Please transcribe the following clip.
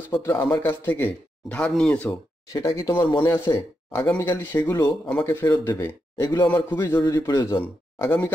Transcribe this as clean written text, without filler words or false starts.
কাগজপত্র আমার কাছ থেকে ধার নিয়েছো, সেটা কি তোমার মনে আছে? আগামীকালই সেগুলো আমাকে ফেরত দেবে। এগুলো আমার খুবই জরুরি প্রয়োজন। আগামীকাল।